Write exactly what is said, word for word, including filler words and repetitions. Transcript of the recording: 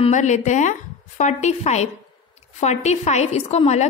Number लेते हैं forty five. Forty five इसको हम अलग।